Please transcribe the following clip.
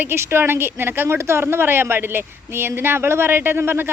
ഇഷ്ടമാണെങ്കിൽ നിനക്കങ്ങോട്ട് തുറന്നു പറയാൻ പാടില്ലേ? നീ എന്തിനാ അവൾ പറയട്ടെ എന്ന് പറഞ്ഞ്?